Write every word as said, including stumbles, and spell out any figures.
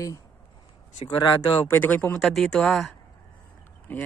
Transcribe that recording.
Sigurado, pwede kayo pumunta dito ha.